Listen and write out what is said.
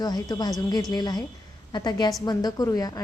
जो आहे तो भाजून घेतलेला आहे. आता गॅस बंद करूया.